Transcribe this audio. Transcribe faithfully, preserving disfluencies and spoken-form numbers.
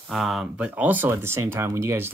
Um, but also at the same time, when you guys